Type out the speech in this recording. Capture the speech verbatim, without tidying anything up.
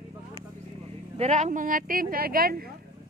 Dira ang mga team agan.